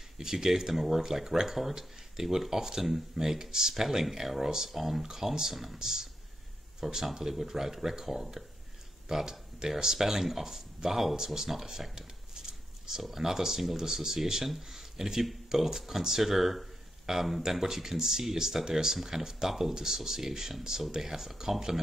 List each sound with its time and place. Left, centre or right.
0.2 s speech: centre
13.1 s speech: centre